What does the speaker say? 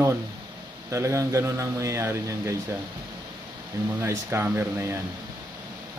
Talagang ganun ang mangyayari niyan guys ha. Yung mga scammer na yan.